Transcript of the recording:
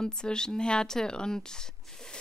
Zwischen Härte und